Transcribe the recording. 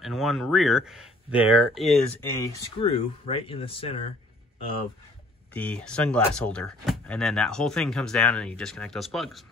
And one rear, there is a screw right in the center of the sunglass holder. And then that whole thing comes down and you disconnect those plugs.